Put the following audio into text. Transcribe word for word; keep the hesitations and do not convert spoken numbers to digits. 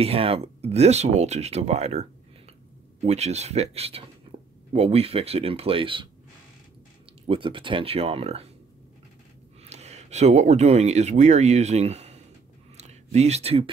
We have this voltage divider, which is fixed. Well, we fix it in place with the potentiometer. So what we're doing is we are using these two